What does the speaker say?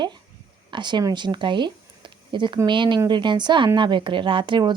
ಹಸಿಮೆಣ್ಸಿನ್ಕಾಯಿ. ಇದಕ್ಕೆ main ingredients ಅನ್ನ ಬೇಕು ರೀ. ರಾತ್ರಿ.